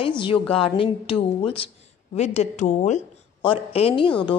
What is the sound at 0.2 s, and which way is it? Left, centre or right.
A woman's voice, left.